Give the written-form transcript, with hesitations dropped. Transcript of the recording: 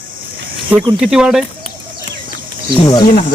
एकूण किती वार्ड आहे? 3000.